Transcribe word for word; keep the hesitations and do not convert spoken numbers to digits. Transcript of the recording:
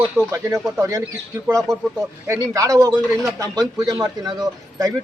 ಕೊಟ್ಟು ಭಜನೆ ಕೊಟ್ಟು ಅವ್ರು ಏನು ಕಿತ್ ಕಿರುಕುಳ ಕೊಟ್ಬಿಟ್ಟು, ಏ ನೀನು ಬೇಡ ಹೋಗು ಅಂದ್ರೆ ಇಲ್ಲ, ನಾನು ಬಂದು ಪೂಜೆ ಮಾಡ್ತೀನಿ. ಅದು ದಯವಿಟ್ಟು.